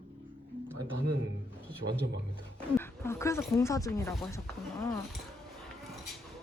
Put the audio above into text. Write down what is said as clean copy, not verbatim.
아니, 나는 솔직히 완전 마음에 들어. 아, 그래서 공사 중이라고 하셨구나.